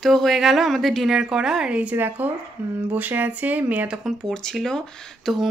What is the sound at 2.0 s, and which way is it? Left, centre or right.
Speech, right.